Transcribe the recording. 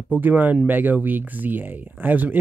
Pokemon Mega League ZA. I have some